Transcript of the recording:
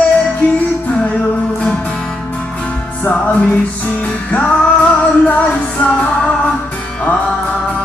きたよ。寂しかないさ。